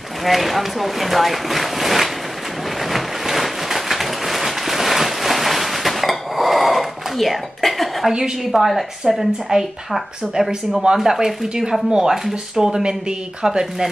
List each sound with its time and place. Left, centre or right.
0.2 s speech: centre
2.8 s a sound: centre
8.5 s a woman's voice: centre
12.1 s speech: centre
12.6 s a woman's voice: centre